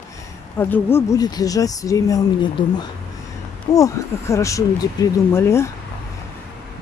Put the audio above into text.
А другой будет лежать все время у меня дома. О, как хорошо люди придумали, а?